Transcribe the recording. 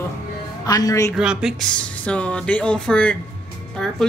Anray Graphics. So they offered tarpaulin.